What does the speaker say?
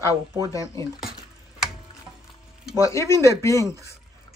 I will put them in. But even the beans,